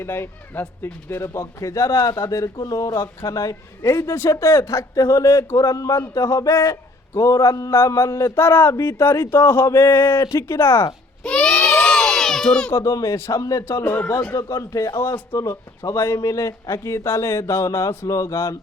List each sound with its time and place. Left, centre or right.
0.0 s a man's voice: left
3.9 s a man's voice: left
11.2 s crowd: centre
12.7 s a man's voice: left
13.7 s speech: left
14.3 s a man's voice: left
15.0 s a man's voice: left